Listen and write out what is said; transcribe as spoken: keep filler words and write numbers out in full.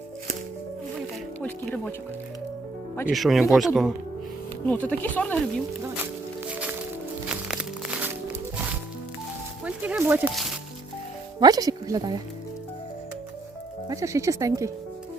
Випав польський грибочок. Бачиш? І що в ньому Він польського? Ну, це такий сорт грибів. Давай. Польський грибочок. Бачиш, як виглядає? Бачиш, і чистенький.